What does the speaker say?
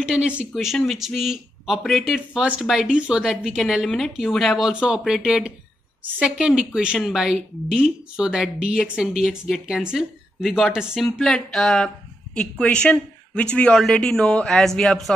Simultaneous equation which we operated first by d so that we can eliminate. You would have also operated second equation by d so that dx and dx get cancelled. We got a simpler equation which we already know as we have solved.